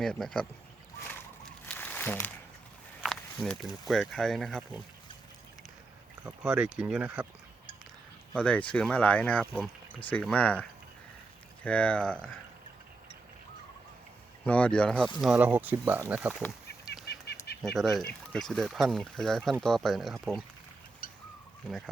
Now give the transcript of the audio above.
มตรนะครับ นี่เป็นกล้วยไข่นะครับผม ก็พอได้กินอยู่นะครับ ก็ได้ซื้อมาหลายนะครับผมก็ซื้อมา แค่ นอเดียวนะครับนอละ60 บาทนะครับผม นี่ก็สิได้พันธุ์ขยายพันธุ์ต่อไปนะครับผม นี่นะครับ